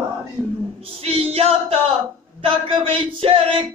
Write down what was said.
Și iată, dacă vei cere.